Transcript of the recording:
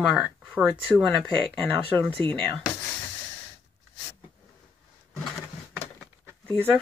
Walmart for 2 in a pack, and I'll show them to you now. These are